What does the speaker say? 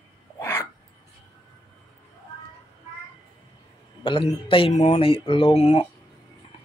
Balantay mo na longo.